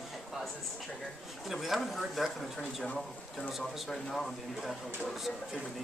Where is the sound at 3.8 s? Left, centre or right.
Centre.